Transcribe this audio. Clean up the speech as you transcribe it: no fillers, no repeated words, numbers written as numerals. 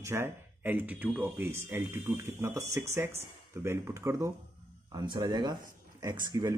पूछा है altitude of base, altitude कितना था 6x, तो वैल्यू पुट कर दो, आंसर आ जाएगा। X की वैल्यू।